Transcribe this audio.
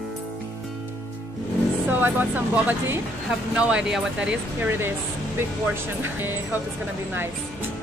So I bought some boba tea. I have no idea what that is. Here it is, big portion. I hope it's gonna be nice.